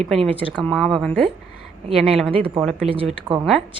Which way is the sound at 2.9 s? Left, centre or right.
Centre.